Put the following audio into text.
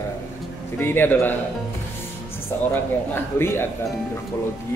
Jadi ini adalah seseorang yang ahli akan grafologi.